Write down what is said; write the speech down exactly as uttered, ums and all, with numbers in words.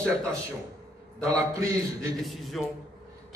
Concertation dans la prise des décisions.